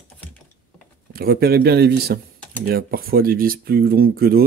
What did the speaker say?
Repérez bien les vis, hein. Il y a parfois des vis plus longues que d'autres.